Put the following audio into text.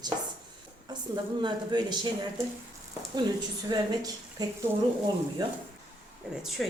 Aslında bunlarda böyle şeylerde un ölçüsü vermek pek doğru olmuyor. Evet, şöyle.